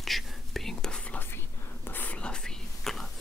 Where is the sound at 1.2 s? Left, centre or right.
Left; by 3.1 s centre.